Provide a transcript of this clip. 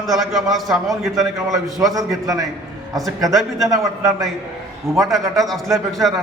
झाला किंवा मला सामावून घेतला नाही किंवा मला विश्वासात घेतला नाही असं कदापि त्यांना वाटणार नाही. उबाठा गटात असल्यापेक्षा.